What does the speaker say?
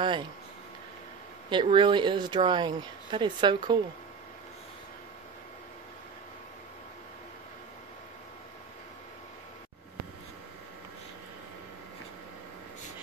It really is drying. That is so cool.